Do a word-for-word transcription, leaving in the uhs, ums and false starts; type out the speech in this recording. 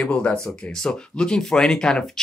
That's okay. So looking for any kind of